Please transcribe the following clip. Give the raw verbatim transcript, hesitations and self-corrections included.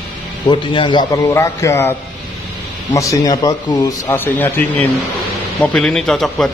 Bodinya nggak perlu ragat, mesinnya bagus, A C-nya dingin. Mobil ini cocok buat